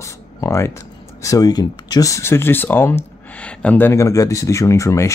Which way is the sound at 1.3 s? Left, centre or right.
Left.